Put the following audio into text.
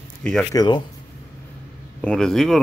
Y ya quedó. Como les digo,